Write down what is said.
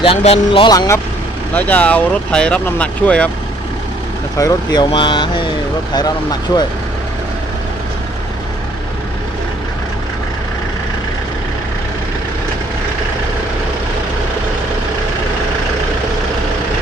ยางแบนล้อหลังครับเราจะเอารถไถรับน้ำหนักช่วยครับ จะถอยรถเกี่ยวมาให้รถไถรับน้ำหนักช่วย